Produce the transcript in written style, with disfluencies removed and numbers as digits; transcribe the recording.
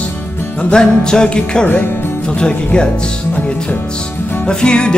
And then turkey curry till turkey gets on your tits. A few